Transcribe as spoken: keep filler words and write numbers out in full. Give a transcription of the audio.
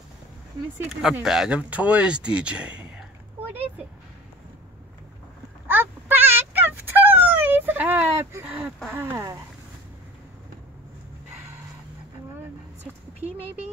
Let me see if his name. A bag of toys, D J. What is it? A bag of toys! Uh, uh, uh. Starts with a P, maybe?